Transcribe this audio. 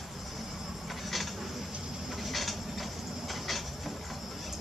(no speech)